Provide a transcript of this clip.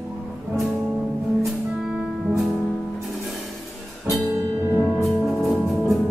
(no speech)